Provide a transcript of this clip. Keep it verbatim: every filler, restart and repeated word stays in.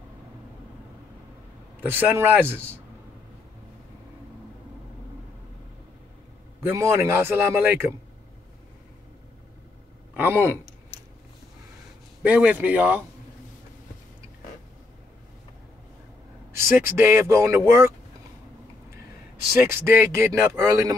The sun rises. Good morning. Assalamu alaikum. I'm on. Bear with me, y'all. Sixth day of going to work. Sixth day getting up early in the